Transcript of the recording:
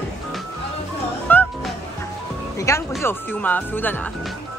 你刚刚不是有 feel 吗？feel 在哪？